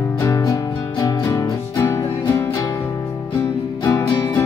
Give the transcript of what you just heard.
(no speech)